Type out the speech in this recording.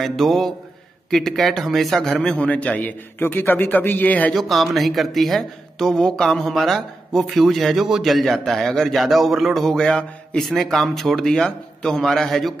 दो किटकैट हमेशा घर में होने चाहिए, क्योंकि कभी कभी ये है जो काम नहीं करती है तो वो काम हमारा वो फ्यूज है जो वो जल जाता है। अगर ज़्यादा ओवरलोड हो गया, इसने काम छोड़ दिया, तो हमारा है जो।